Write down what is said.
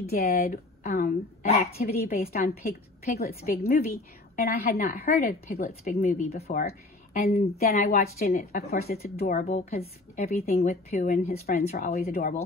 Did an activity based on Piglet's Big Movie, and I had not heard of Piglet's Big Movie before. And then I watched it, and of course it's adorable because everything with Pooh and his friends are always adorable.